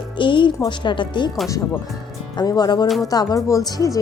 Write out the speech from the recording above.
এই মশলাটাতেই কষাবো। আমি বরাবরের মতো আবার বলছি যে।